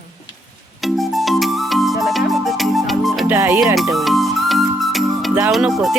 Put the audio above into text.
त्याला काय म्हणतात ते चालू? इराण टवळी जाऊ नको.